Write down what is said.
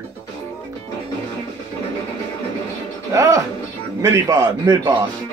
Ah! Mini-boss, mid-boss.